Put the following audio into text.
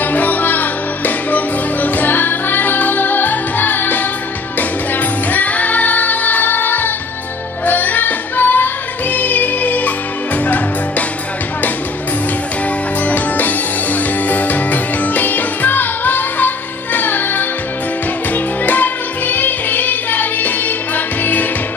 (no speech)